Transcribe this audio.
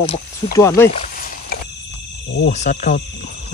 อกบักสุดยอดเลย โอ้ สัตว์เขา